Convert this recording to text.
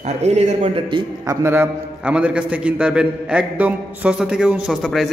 আর এই লেজার পয়েন্টারটি আপনারা আমাদের কাছ থেকে কিনতে পারবেন একদম সস্তা থেকেও সস্তা প্রাইসে।